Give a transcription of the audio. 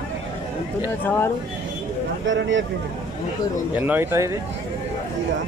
సవాలు. ఎన్నో అవుతుంది ఇది?